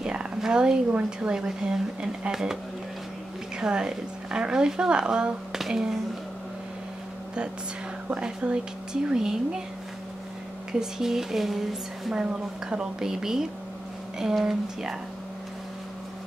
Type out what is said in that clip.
Yeah, I'm probably going to lay with him and edit because I don't really feel that well, and that's what I feel like doing because he is my little cuddle baby. And yeah.